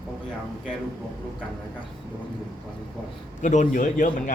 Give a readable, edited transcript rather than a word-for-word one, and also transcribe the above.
ก็พยายามแก้ลูกบล็อกลูกกันไว้ก็โดนอยู่พอสมควร ก็โดนเยอะเยอะเหมือนกัน